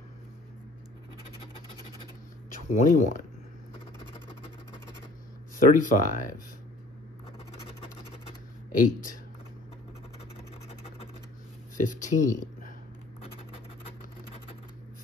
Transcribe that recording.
21, 35, 8, 15,